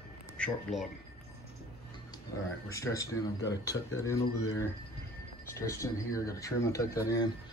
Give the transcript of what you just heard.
Short vlog. All right, we're stretched in. I've got to tuck that in over there. Stretched in here, got to trim and tuck that in.